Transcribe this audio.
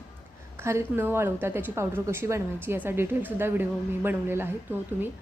खारीक न वाळवता त्याची पावडर कशी बनवायची याचा डिटेलसुद्धा व्हिडिओ मी बनवलेला आहे, तो तुम्ही.